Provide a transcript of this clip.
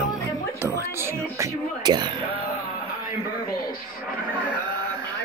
And which one Thought you is could die. I'm Burbles.